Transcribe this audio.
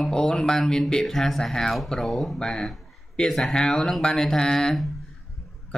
ប្អូនបានមានពាក្យថាសាហាវប្រូបាទពាក្យសាហាវហ្នឹងបានន័យថា។